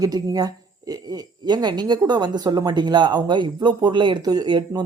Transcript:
இருக்கீங்க? ஏங்க நீங்கள் கூட வந்து சொல்ல மாட்டீங்களா? அவங்க இவ்வளோ பொருளை எடுத்துன்னு.